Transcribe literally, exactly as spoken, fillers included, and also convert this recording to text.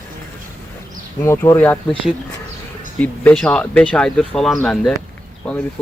Bu motor yaklaşık bir beş aydır falan bende. Bana bir